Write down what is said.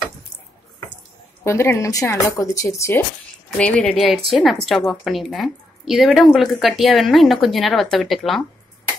இப்போ வந்து 2 நிமிஷம் நல்லா கொதிச்சிருச்சு. கிரேவி ரெடி ஆயிடுச்சு. நான் இப்போ ஸ்டவ் ஆஃப் பண்ணிடுறேன். இதை விட உங்களுக்கு கட்டியாக வேணும்னா இன்னும் கொஞ்சம் நேரம் வத்த விட்டுக்கலாம்.